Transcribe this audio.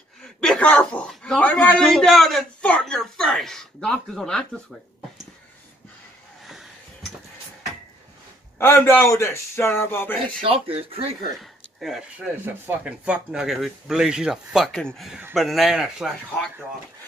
Be careful! I might lean down and fart in your face! Doctors don't act this way. I'm done with this son of a bitch. This doctor is cray cray. Yeah, it's a fucking fuck nugget who believes he's a fucking banana slash hot dog.